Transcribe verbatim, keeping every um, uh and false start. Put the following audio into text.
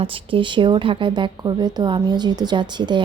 আজকে সেও ঢাকায় ব্যাক করবে, তো আমিও যেহেতু যাচ্ছি তাই।